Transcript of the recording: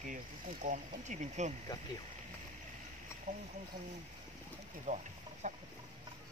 Kia cuối cùng con vẫn chỉ bình thường. Các kiểu. Không thể giỏi sắc.